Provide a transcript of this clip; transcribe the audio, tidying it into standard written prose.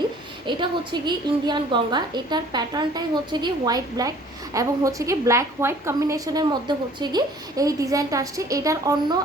এটা হচ্ছে কি ইন্ডিয়ান গঙ্গা। এটার প্যাটার্নটাই হচ্ছে কি হোয়াইট ব্ল্যাক এবং হচ্ছে কি ব্ল্যাক হোয়াইট কম্বিনেশনের মধ্যে হচ্ছে কি এই ডিজাইনটা আসছে। এটার অন্য।